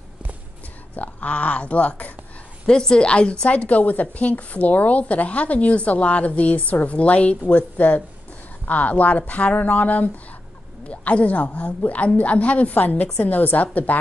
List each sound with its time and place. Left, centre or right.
0.9 s a woman's voice: left
2.6 s a woman's voice: centre; by 13.9 s left